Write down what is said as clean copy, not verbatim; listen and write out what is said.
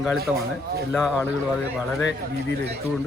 പങ്കാളിത്തമാണ്. എല്ലാ ആളുകളും അത് വളരെ രീതിയിൽ എടുത്തുകൊണ്ട്.